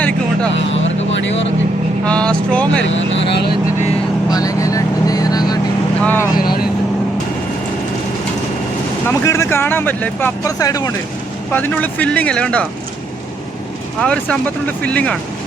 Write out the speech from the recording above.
ആയിരിക്കും കേട്ടോ. അവർക്ക് പണി കുറഞ്ഞു. ആ, സ്ട്രോങ് ആയിരിക്കും. ഒരാൾ വെച്ചിട്ട് പലകെല്ലാം ചെയ്യുന്നതിനെക്കാട്ടി ഒരാൾ. നമുക്ക് ഇവിടുന്ന് കാണാൻ പറ്റില്ല. ഇപ്പൊ അപ്പുറ സൈഡ് പോകേണ്ടി വരും. അപ്പൊ അതിന്റെ ഉള്ളിൽ ഫില്ലിംഗ് അല്ലേ കണ്ടോ? ആ ഒരു സംഭവത്തിനുള്ള ഫില്ലിംഗ് ആണ്.